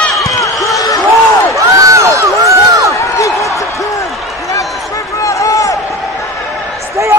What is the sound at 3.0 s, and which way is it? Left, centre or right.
Basketball bounce, left.